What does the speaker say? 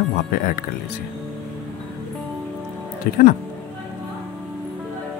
वहाँ पे ऐड कर लीजिए, ठीक है ना।